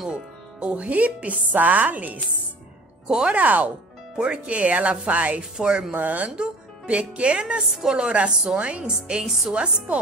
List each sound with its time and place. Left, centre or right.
0.1 s speech: right
3.3 s speech: right
5.4 s speech: centre
5.9 s speech: right
7.6 s a woman's voice: centre
7.9 s speech: right
9.2 s a woman's voice: centre
9.5 s speech: right